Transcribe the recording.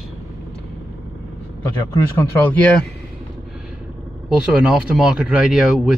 Got your cruise control here. Also an aftermarket radio with